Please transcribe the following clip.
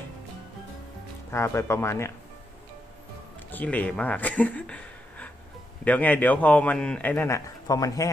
ทาไปประมาณเนี้ย ขี้เหร่มาก เดี๋ยวไงเดี๋ยวพอมันไอ้นั่นอะพอมันแห้ง